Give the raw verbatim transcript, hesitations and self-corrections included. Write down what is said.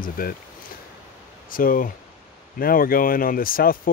A bit. So now we're going on the South Fork.